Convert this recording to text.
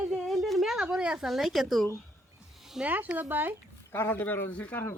এই যে এদের মেলা বড় আসাল নাই কে তো না সুদা ভাই। কাঁঠাল দেবে কাঁঠাল।